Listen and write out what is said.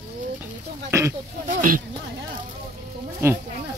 Ừ.